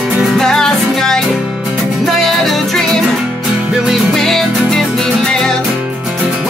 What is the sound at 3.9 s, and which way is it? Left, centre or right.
Music, centre.